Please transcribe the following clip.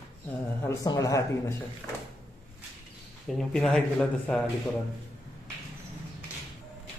Halos ng kalahati na siya. Yan yung pinahide nila doon sa likuran.